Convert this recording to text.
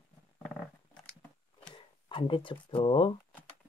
반대쪽도.